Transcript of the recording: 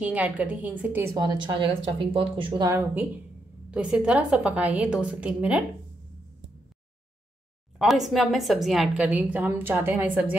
हींग ऐड कर दी, हींग से टेस्ट बहुत अच्छा आ जाएगा, स्टफिंग बहुत खुशबूदार होगी। तो इसे ज़रा सा पकाइए 2 से 3 मिनट। और इसमें अब मैं सब्जियां ऐड कर रही हूँ। हम चाहते हैं हमारी सब्जियां।